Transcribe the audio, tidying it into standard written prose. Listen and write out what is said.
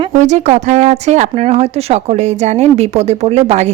ওই যে কথায় আছে, আপনারা হয়তো সকলেই জানেন, বিপদে পড়লে বাঘে।